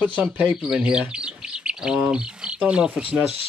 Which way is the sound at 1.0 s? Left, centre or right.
Centre.